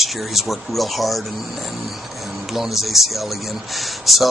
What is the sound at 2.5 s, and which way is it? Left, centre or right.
Speech, centre.